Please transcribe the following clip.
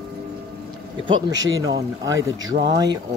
You put the machine on either dry